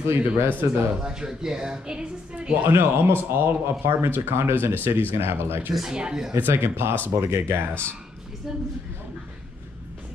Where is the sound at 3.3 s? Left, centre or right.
Right.